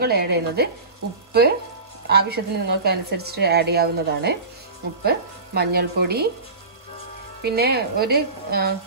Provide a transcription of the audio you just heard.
Add ചെയ്യുന്നത് ഉപ്പ് ആവശ്യത്തിന് നിങ്ങൾക്ക് അനുസരിച്ചിട്ട് ആഡ് ചെയ്യാവുന്നതാണ്. ഉപ്പ്, മഞ്ഞൾപ്പൊടി, പിന്നെ ഒരു